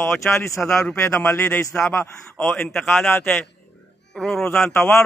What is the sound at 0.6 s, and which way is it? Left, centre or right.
Speech, centre.